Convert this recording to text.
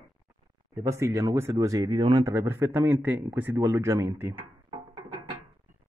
Le pastiglie hanno queste due sedi, devono entrare perfettamente in questi due alloggiamenti.